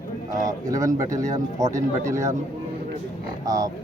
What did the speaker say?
11 battalion, 14 battalion.